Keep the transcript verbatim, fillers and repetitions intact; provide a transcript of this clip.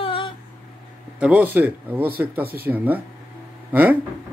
É você, é você que tá assistindo, né? Hã?